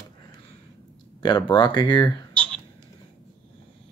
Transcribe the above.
Got a Baraka here.